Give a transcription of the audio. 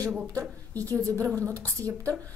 Болып тұр, екеуі де бір бірін ұтқысы келіп тұр.